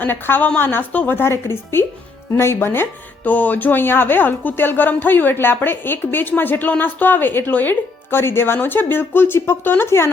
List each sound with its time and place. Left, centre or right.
0.0 s speech: left
3.2 s speech: left